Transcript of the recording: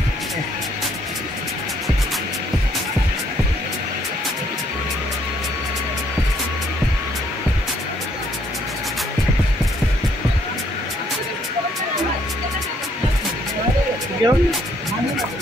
Yun.